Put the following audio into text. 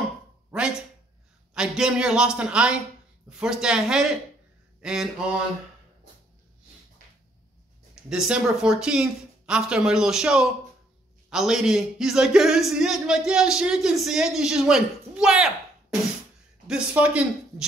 Right? I damn near lost an eye the first day I had it. And on December 14th, after my little show, a lady, he's like, can I see it? I'm like, yeah, sure you can see it. And he just went, wham! This fucking